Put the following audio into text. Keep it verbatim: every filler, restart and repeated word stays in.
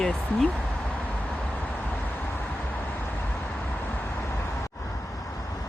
Сніг.